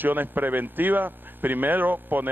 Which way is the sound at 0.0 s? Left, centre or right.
Right.